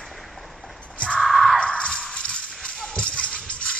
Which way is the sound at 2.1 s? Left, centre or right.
Left.